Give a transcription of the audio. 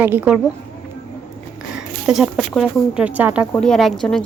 Maggi করব। তো ঝটপট করে এখন চাটা করি। আর একজনের।